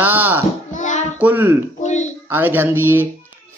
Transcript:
कुल। आगे ध्यान दिए।